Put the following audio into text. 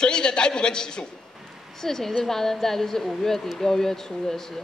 随意的逮捕跟起诉。事情是发生在5月底6月初的时。